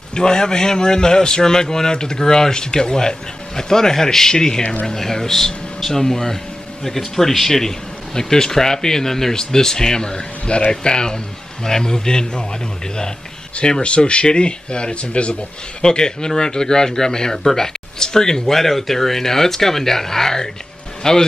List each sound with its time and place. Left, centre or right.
0.1 s a man's voice: left
7.4 s a man's voice: centre
13.6 s a man's voice: left
15.8 s a man's voice: left
18.6 s a man's voice: centre